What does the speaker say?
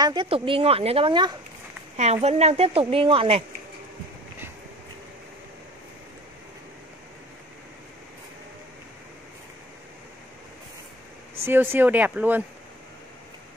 Đang tiếp tục đi ngọn nhé các bác nhá. Hàng vẫn đang tiếp tục đi ngọn này. Siêu siêu đẹp luôn.